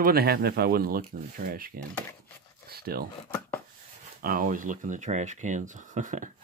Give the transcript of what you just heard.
It wouldn't have happened if I wouldn't have looked in the trash can. Still, I always look in the trash cans.